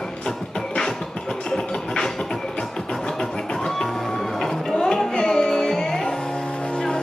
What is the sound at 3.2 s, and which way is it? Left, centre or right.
Music, centre.